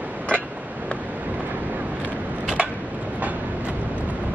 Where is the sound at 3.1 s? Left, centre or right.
Right.